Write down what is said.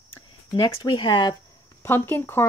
Next we have Pumpkin